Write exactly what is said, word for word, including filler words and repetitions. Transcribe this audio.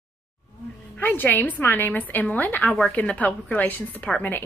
Hi, James. My name is Emmeline. I work in the Public Relations Department at